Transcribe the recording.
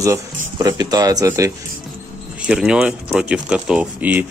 Кузов пропитается этой херней против котов, и